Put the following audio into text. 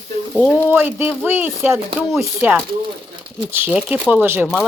Ой, дивися, Дуся. І чеки положив.